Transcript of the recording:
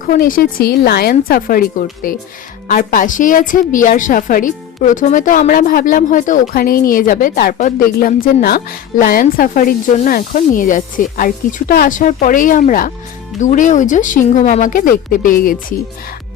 এখন এসেছি lion safari করতে, আর পাশেই আছে বিয়ার সাফারি। প্রথমে তো আমরা ভাবলাম হয়তো ওখানেই নিয়ে যাবে, তারপর দেখলাম যে না, লায়ন সাফারির জন্য এখন নিয়ে যাচ্ছে। আর কিছুটা আসার পরেই আমরা দূরে ওই যে সিংহ মামাকে দেখতে পেয়ে গেছি।